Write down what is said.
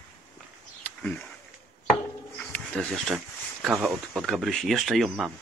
To jest jeszcze kawa od Gabrysi. Jeszcze ją mam.